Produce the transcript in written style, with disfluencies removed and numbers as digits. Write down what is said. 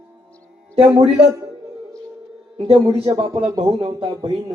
त्या मुलीला, त्या मुलीच्या बापाला भाऊ नव्हता, बहीण.